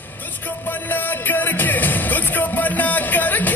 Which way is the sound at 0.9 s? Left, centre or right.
Left.